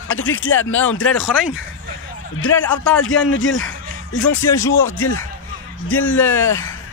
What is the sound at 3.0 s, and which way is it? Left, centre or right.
Speech, left.